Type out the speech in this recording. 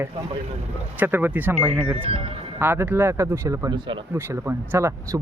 छत्रपती संभाजीनगरचं. आदतला का दुसऱ्याला पण? दुसऱ्याला. दुसऱ्याला पण. चला.